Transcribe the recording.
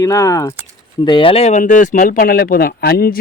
இந்த இலையை வந்து ஸ்மெல் பண்ணாலே போதும். 5